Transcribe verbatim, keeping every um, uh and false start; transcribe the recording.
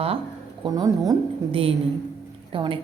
বা কোনো নুন দিইনি। এটা অনেক।